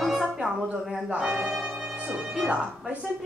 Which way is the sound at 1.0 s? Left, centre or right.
Right.